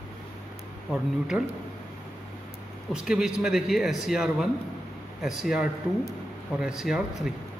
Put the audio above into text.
और न्यूट्रल। उसके बीच में देखिए SCR1, SCR2 और SCR3।